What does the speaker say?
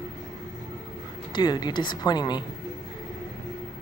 Dude, you're disappointing me.